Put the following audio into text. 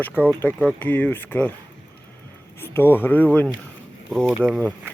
Отака київська, 100 гривень продана.